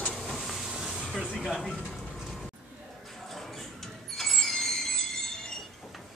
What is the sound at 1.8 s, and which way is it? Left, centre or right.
Vehicle, centre.